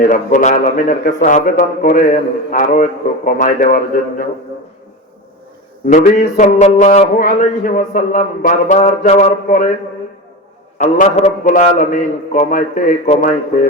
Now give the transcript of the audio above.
রব্বুল আলামিনের কাছে আবেদন করেন আরো একটু কমাই দেওয়ার জন্য। নবী সাল্লাল্লাহু আলাইহি ওয়াসাল্লাম বারবার যাওয়ার পরে আল্লাহ রাব্বুল আলামিন কমাইতে কমাইতে।